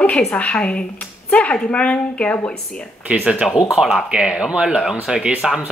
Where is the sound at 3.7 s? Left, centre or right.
Centre.